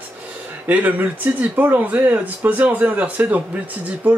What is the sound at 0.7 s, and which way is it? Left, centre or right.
Speech, right.